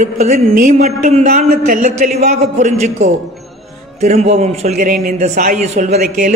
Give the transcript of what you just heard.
இருப்பது நீ மட்டும்தான் தெள்ள தெளிவாக புரிஞ்சுக்கோ. திரும்பவும் சொல்கிறேன், இந்த சாயி சொல்வதை கேளு.